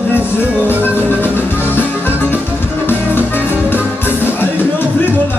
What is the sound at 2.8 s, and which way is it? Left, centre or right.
Music, left.